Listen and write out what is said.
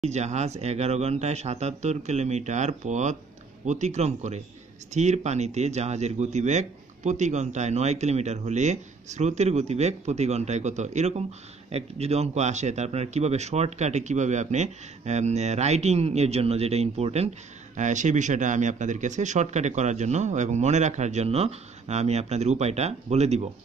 জাহাজ 11 ঘন্টায় 77 কিলোমিটার পথ অতিক্রম করে। স্থির পানিতে জাহাজের গতিবেগ প্রতি ঘন্টায় 9 কিলোমিটার হলে স্রোতের গতিবেগ প্রতি ঘন্টায় কত? এরকম এক যদি অঙ্ক আসে, তারপর আপনার কীভাবে শর্টকাটে কীভাবে আপনি রাইটিং এর জন্য যেটা ইম্পর্টেন্ট সেই বিষয়টা আমি আপনাদের কাছে শর্টকাটে করার জন্য এবং মনে রাখার জন্য আমি আপনাদের উপায়টা বলে দিব।